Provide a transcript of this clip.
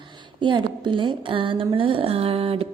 ഈ അടുപ്പിൽ നമ്മൾ.